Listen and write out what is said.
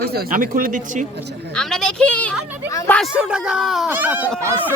আমি খুলে দিচ্ছি। আমরা দেখি। 500 টাকা।